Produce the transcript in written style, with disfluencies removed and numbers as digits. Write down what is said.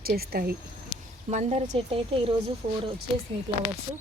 చేస్తాయి. మందార చెట్టు అయితే ఈరోజు 4 వచ్చేసినాయి ఫ్లవర్స్.